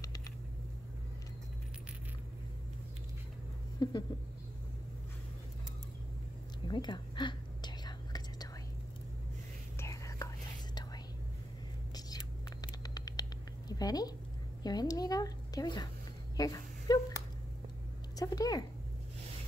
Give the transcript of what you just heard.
Here we go. There we go. Look at the toy. There we go. There's the toy. You ready? You ready, Nito? There we go. Here we go. Boop. It's over there.